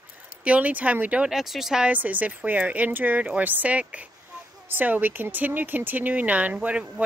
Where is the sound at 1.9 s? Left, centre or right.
Right.